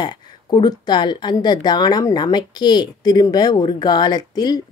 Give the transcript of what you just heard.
கொடுத்தால் அந்த தானம் நமக்கே திரும்ப ஒரு காலத்தில்.